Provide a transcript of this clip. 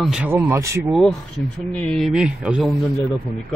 작업 마치고 지금 손님이 여성 운전자다 보니까.